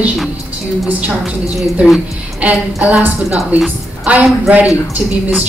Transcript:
To Miss Charm 2023. And last but not least, I am ready to be Miss.